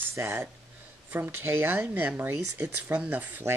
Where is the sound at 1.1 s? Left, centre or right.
Right.